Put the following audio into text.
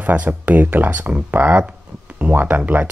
Fase B kelas 4, muatan pelajaran.